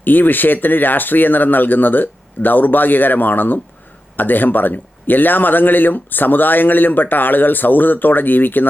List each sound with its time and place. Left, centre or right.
0.0 s a man's voice: left